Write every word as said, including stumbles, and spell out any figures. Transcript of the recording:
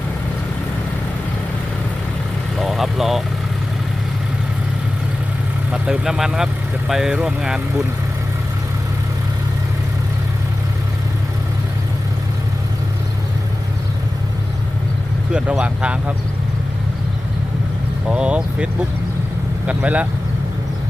รอครับรอ มาเติมน้ำมันครับ จะไปร่วมงานบุญ เพื่อนระหว่างทางครับ ขอ เฟซบุ๊ก กันไว้แล้ว